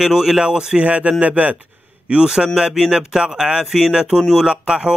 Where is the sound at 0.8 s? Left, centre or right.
Right.